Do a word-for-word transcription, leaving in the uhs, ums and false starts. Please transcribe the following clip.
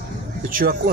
中学校。